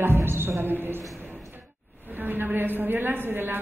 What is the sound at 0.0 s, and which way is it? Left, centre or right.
Speech, right.